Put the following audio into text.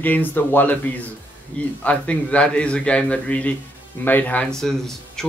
Against the Wallabies, I think that is a game that really made Hansen's